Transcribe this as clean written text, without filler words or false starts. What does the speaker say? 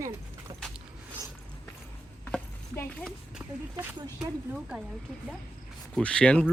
দেখেন, ওদিকটা Prussian blue colour, ঠিক না? Prussian.